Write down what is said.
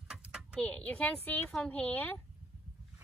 Here, you can see from here.